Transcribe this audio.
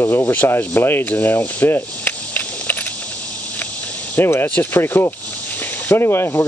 Those oversized blades and they don't fit. Anyway, that's just pretty cool. So anyway, we're